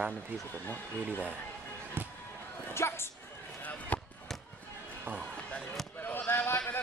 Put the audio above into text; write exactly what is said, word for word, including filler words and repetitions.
Random people, but not really there. Jacks! Oh.